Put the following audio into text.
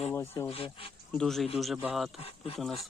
Волосся вже дуже і дуже багато. Тут у нас.